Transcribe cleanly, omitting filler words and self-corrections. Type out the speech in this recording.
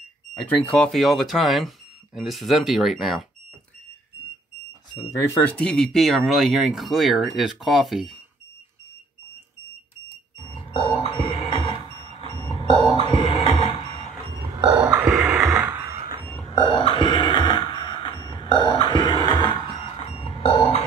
I drink coffee all the time, and this is empty right now. So the very first TVP I'm really hearing clear is coffee.